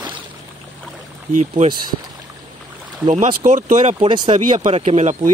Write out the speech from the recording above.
Y pues lo más corto era por esta vía para que me la pudiera.